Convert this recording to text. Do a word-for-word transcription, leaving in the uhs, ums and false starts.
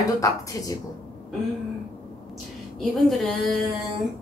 말도 따뜻해지고. 음, 이분들은.